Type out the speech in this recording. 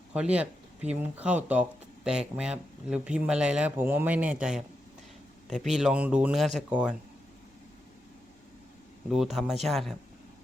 เขาเรียกพิมพ์เข้าตอกแตกไหมครับ หรือพิมพ์อะไรแล้วผมก็ไม่แน่ใจครับ แต่พี่ลองดูเนื้อสกอน ดูธรรมชาติครับ